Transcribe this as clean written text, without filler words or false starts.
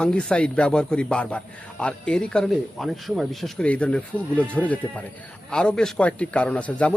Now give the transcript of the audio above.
Fungicide ব্যবহার করি বারবার, আর এরই কারণে অনেক সময় বিশেষ করে এই ধরনের ফুলগুলো ঝরে যেতে পারে। আরও বেশ কয়েকটি কারণ আছে, যেমন।